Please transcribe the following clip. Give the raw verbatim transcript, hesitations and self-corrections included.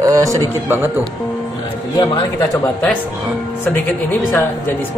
Eh, sedikit banget tuh. Nah, itu dia, makanya kita coba tes. Sedikit ini bisa jadi.